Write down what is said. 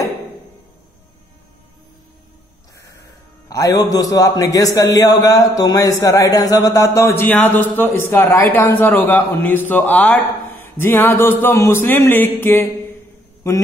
I hope दोस्तों आपने guess कर लिया होगा, तो मैं इसका राइट आंसर बताता हूं। जी हाँ दोस्तों, इसका राइट आंसर होगा 1908। जी हाँ दोस्तों, मुस्लिम लीग के।